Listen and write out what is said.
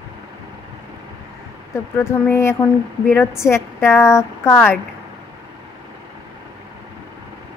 তো প্রথমে এখন বেরোচ্ছে একটা কার্ড।